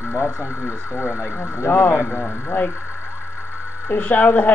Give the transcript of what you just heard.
Bought some from the store and like That's glued it back on. Like, in Shadow the